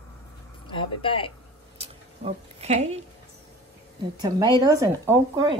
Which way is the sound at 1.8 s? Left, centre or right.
Right.